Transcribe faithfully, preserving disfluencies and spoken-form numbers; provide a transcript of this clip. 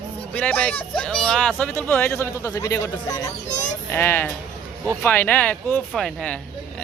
বিলাই ভাই আহ, ছবি তুলবো, এই যে ছবি তুলতেছে, ভিডিও করতেছে। হ্যাঁ, খুব ফাইন, হ্যাঁ, খুব ফাইন, হ্যাঁ।